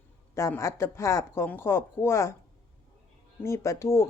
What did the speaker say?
ตามอัตภาพของครอบครัว มีปลาทู